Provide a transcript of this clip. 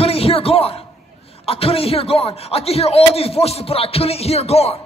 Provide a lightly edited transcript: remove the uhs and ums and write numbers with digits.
Couldn't hear God. I couldn't hear God. I could hear all these voices, but I couldn't hear God.